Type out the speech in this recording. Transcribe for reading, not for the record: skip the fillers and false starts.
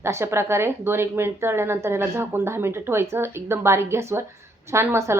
अशा प्रकारे 2-1 मिनिट तळल्यानंतर ह्याला झाकून 10 मिनिटं ठेवायचं एकदम बारीक गॅसवर. छान मसाला.